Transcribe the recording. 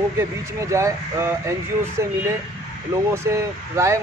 के बीच में जाए, NGO से मिले, लोगों से राय।